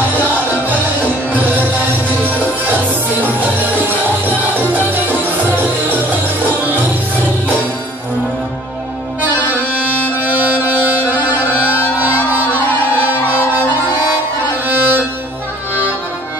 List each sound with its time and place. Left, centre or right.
1.3 s music: right
10.2 s music: right
14.7 s music: right